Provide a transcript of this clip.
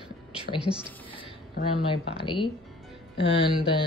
traced around my body. And then